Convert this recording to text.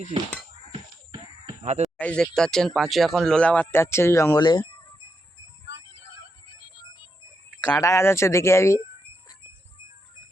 হাতে। গাইস, দেখতে পাচ্ছেন পাঁচু এখন লোলা মারতে যাচ্ছে জঙ্গলে। কাঁটা গাছ আছে, দেখে যাবি।